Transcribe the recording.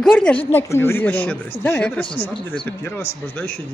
Егор неожиданно Поговорим о активизировался. щедрости. Давай, Щедрость, на самом деле, это первое освобождающее.